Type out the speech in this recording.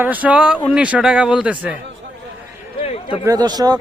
1800 1900 টাকা বলতেছে। তো প্রিয় দর্শক।